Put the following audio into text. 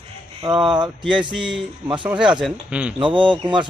TIC মাস্টারমশাই আছেন, নবকুমার।